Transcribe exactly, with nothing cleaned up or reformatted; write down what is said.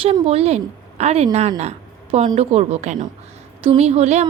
শ্যাম বললেন, আরে না না, পণ্ড করব কেন? তুমি হলে।